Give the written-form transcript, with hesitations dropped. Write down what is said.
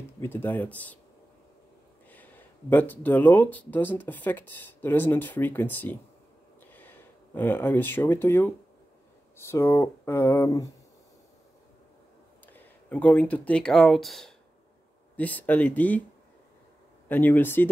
with the diodes. But the load doesn't affect the resonant frequency. I will show it to you. So I'm going to take out this LED and you will see.